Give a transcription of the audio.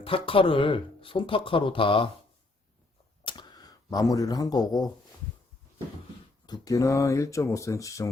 타카를 손타카로 다 마무리를 한 거고, 두께는 1.5cm 정도.